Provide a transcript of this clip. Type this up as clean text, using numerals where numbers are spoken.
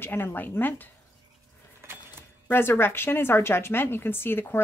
And enlightenment. Resurrection is our judgment. You can see the